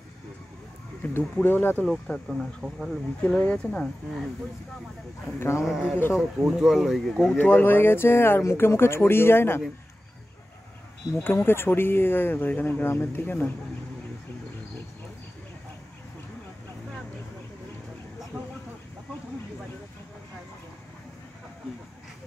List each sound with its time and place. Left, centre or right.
1.0 s speech: left
2.2 s speech: centre
3.2 s speech: centre
5.6 s speech: centre
7.2 s speech: left
11.1 s speech: left
18.3 s vehicle: right